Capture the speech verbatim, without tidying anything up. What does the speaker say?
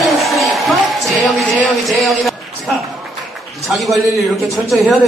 Three, four. 재영이, 재영이, 재영이. 자, 자기 관리를 이렇게 철저히 해야 돼.